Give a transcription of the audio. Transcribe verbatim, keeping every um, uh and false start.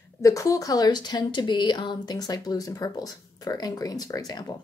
The cool colors tend to be um, things like blues and purples for, and greens, for example.